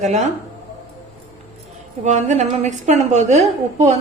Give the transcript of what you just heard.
இப்போ வந்து நம்ம மிக்ஸ் பண்ணும்போது உப்பு வந்து